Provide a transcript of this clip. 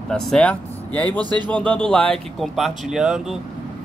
Tá certo? E aí vocês vão dando like, compartilhando.